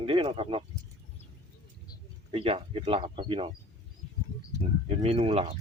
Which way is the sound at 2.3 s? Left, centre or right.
Right.